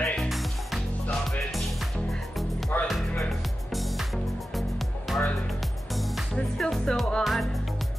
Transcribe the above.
Hey, stop it. Marley, come here. Marley. This feels so odd.